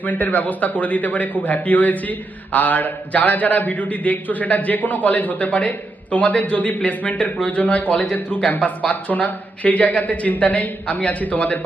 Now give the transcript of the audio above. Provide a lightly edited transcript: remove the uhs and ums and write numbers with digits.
প্লেসমেন্টের ব্যবস্থা করে দিতে পারে খুব হ্যাপি হয়েছি। আর যারা যারা ভিডিওটি দেখছো, সেটা যে কোনো কলেজ হতে পারে, তোমাদের যদি প্লেসমেন্টের প্রয়োজন হয়, কলেজের থ্রু ক্যাম্পাস পাচ্ছ না, সেই জায়গাতে চিন্তা নেই, আমি আছি তোমাদের।